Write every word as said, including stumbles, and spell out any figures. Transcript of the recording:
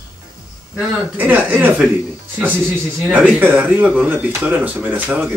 No, no, tú- Era, era Fellini. Sí, sí, sí, sí, sí, era Fellini. La vieja de arriba con una pistola nos amenazaba que